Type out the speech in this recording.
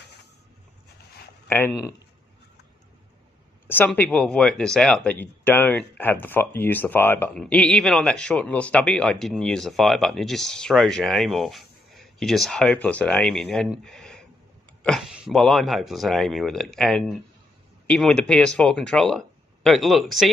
And some people have worked this out that you don't have to use the fire button. Even on that short little stubby, I didn't use the fire button. It just throws your aim off. You're just hopeless at aiming. And, well, I'm hopeless at aiming with it. And even with the PS4 controller, look, see